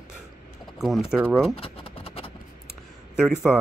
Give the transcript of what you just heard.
Go in the third row. 35.